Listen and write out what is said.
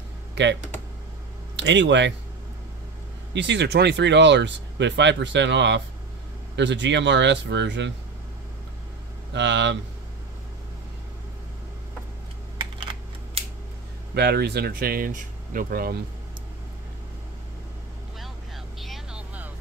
Okay. Anyway, these things are $23, but 5% off. There's a GMRS version. Batteries interchange, no problem. Welcome. Channel mode.